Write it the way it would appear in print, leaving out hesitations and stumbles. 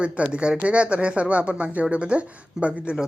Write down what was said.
वित्त अधिकारी. ठीक आहे, तर हे सर्व आपण मागच्या व्हिडिओमध्ये बघितलेलं होतं.